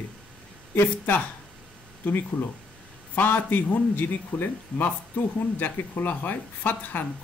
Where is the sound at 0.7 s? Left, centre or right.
Left.